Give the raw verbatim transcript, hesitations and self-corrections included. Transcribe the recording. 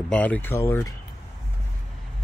Body colored.